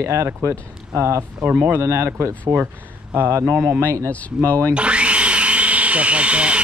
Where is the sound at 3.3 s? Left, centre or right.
Right.